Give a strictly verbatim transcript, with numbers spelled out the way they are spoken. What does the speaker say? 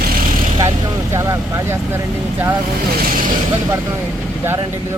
కార్యక్రమం చాలా బాగా చేస్తున్నారండి. మేము చాలా రోజులు ఇబ్బంది పడుతున్నాం ఈ దారంటే.